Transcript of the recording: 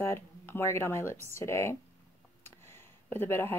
I'm wearing it on my lips today with a bit of